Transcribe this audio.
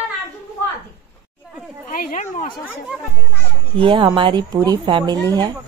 ये हमारी पूरी फैमिली है।